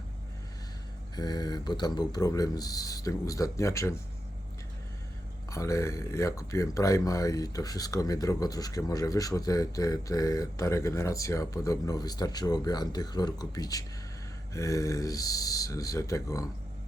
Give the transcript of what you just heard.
Bo tam był problem z tym uzdatniaczem, ale ja kupiłem Prima i to wszystko mnie drogo troszkę może wyszło, ta regeneracja. Podobno wystarczyłoby antychlor kupić z tego.